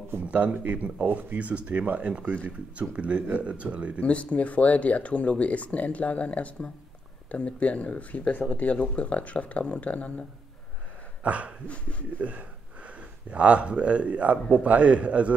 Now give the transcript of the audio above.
Um dann eben auch dieses Thema endgültig zu erledigen. Müssten wir vorher die Atomlobbyisten entlagern erstmal, damit wir eine viel bessere Dialogbereitschaft haben untereinander? Ach, ja, wobei, also.